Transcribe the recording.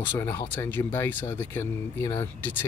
Also in a hot engine bay, so they can, you know,